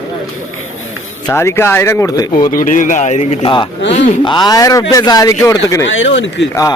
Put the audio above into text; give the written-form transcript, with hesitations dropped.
സാലിക്ക് 1000 കൊടുത്ത്. പോത്തുകുട്ടി 1000 കിട്ടി. 1000 റുപ്യ സാലിക്ക് കൊടുത്തിക്കണ്. ആ.